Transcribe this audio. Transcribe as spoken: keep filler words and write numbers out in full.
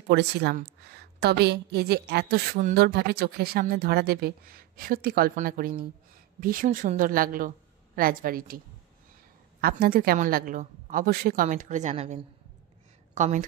পড়েছিলাম, তবে এ যে এত সুন্দরভাবে চোখের সামনে ধরা দেবে সত্যি কল্পনা করিনি। ভীষণ সুন্দর লাগলো রাজবাড়িটি। আপনাদের কেমন লাগলো অবশ্যই কমেন্ট করে জানাবেন। কমেন্ট।